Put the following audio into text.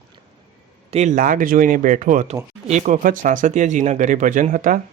તે લાગ જોઈને બેઠો હતો. એક વખત સાંસતિયાજીના ઘરે ભજન હતા.